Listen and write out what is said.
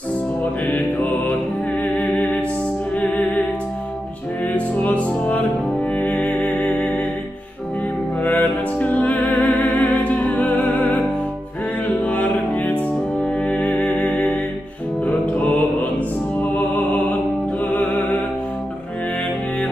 Saliga visshet, Jesus är med, himmelens glädje fyller mitt sinn, hört av hans ande, ren i.